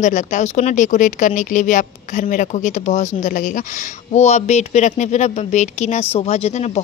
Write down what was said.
लगता है। उसको ना डेकोरेट करने के लिए भी आप घर में रखोगे तो बहुत सुंदर लगेगा। वो आप बेड पे रखने पे ना बेड की ना शोभा जो है ना।